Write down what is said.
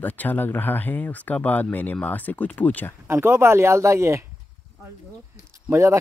अच्छा लग रहा है। उसका बाद मैंने माँ से कुछ पूछा। An ko bali alda ge? Maja.